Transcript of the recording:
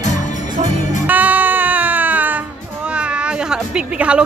Ah, wow, big big Hello.